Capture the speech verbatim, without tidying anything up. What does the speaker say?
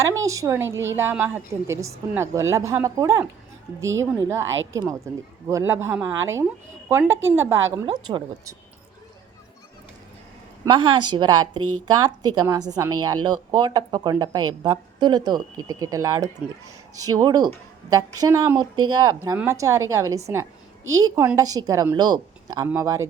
పరమేశ్వరుని లీలామహత్యం తెలుసుకున్న గొల్లభామ కూడా దేవునిలో ఐక్యమవుతుంది. గొల్లభామ ఆలయం కొండ కింద భాగంలో చూడవచ్చు. మహాశివరాత్రి, కార్తీక మాస సమయాల్లో కోటప్ప కొండపై భక్తులతో కిటకిటలాడుతుంది. శివుడు దక్షిణామూర్తిగా బ్రహ్మచారిగా వెలిసిన ఈ కొండ శిఖరంలో అమ్మవారి.